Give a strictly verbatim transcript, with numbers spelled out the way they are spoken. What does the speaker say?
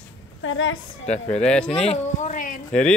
Beres. Udah beres ini. Heri.